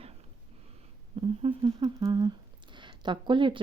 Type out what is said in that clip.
Так, колір.